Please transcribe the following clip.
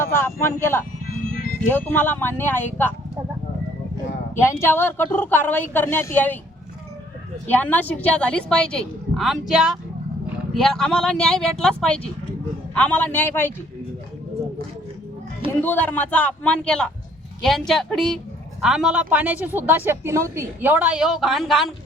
अपमान केला, हे तुम्हाला मान्य आहे का? यांच्यावर कठोर कारवाई करण्यात यावी. यांना शिक्षा झालीच पाहिजे. आम्हाला न्याय भेटलाच पाहिजे. आम्हाला न्याय पाहिजे. हिंदू धर्माचा अपमान केला यांच्याकडे. आम्हाला पाण्याची सुद्धा शक्ती नव्हती. एवढा यो घाण घाण.